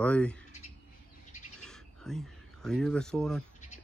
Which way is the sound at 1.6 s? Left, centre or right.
Centre.